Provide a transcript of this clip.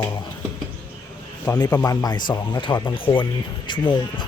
ตอนนี้ประมาณบ่าย 2นะถอดบังโคลนชั่วโมง